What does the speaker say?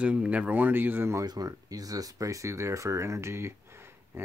Him, never wanted to use him, always wanted to use this basically there for energy.